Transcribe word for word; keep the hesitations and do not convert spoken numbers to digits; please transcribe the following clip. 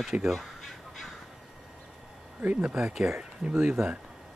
Out you go. Right in the backyard. Can you believe that?